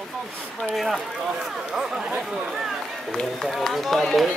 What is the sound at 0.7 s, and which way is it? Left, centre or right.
Speech, centre.